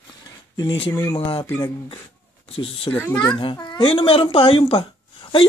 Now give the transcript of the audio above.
Linisin mo yung mga pinagsusulat mo dyan, ha? Ayun na, meron pa. Ayun pa. Ay,